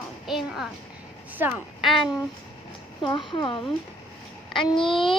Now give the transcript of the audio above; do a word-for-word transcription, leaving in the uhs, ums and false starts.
เองออกสองอัน หัวหอม อันนี้